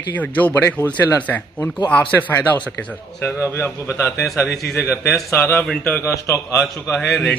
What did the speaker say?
कि जो बड़े होलसेलर्स हैं उनको आपसे फायदा हो सके। सर अभी आपको बताते हैं, सारी चीजें करते हैं। सारा विंटर का स्टॉक आ चुका है।